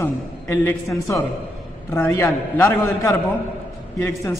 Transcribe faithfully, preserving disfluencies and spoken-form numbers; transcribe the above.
Son el extensor radial largo del carpo y el extensor